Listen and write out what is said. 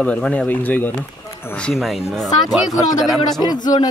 तपाईँहरू पनि अब इन्जोय गर्नु, खुसीमा हिँड्नु, अब घर फर्किँदा राम्रो छ।